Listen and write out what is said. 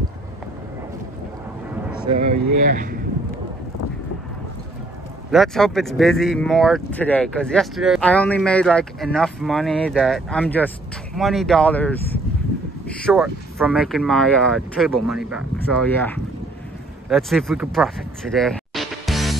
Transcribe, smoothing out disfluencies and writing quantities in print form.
So yeah. Let's hope it's busy more today, because yesterday I only made like enough money that I'm just $20 short from making my table money back. So yeah, let's see if we can profit today.